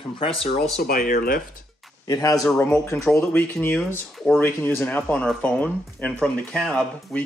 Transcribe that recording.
Compressor, also by Airlift. It has a remote control that we can use, or we can use an app on our phone. And from the cab, we